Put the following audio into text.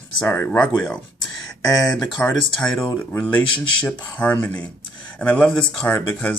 Sorry, Raguel. And the card is titled Relationship Harmony. And I love this card because